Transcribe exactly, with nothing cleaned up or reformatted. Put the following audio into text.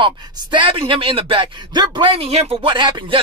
Stabbing him in the back. They're blaming him for what happened yesterday.